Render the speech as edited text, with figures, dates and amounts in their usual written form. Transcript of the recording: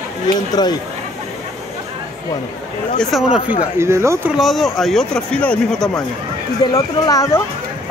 Y entra ahí. Bueno, esa es una fila. Y del otro lado hay otra fila del mismo tamaño. Y del otro lado.